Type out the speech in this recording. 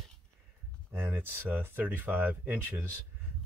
And it's 35 inches.